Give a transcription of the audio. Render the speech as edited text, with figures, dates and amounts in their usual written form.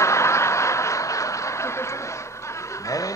Nevím.